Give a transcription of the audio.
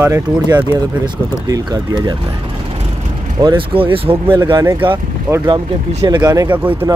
तारें टूट जाती हैं तो फिर इसको तब्दील कर दिया जाता है। और इसको इस हुक में लगाने का और ड्रम के पीछे लगाने का कोई इतना।